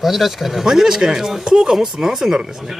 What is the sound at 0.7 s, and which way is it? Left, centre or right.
Speech, right.